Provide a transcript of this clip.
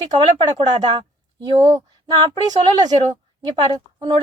கவலைப்படக்கூடாதா? ஐயோ, நான் அப்படி சொல்லலை ஜெரோ. இங்கே பாரு, உன்னோட.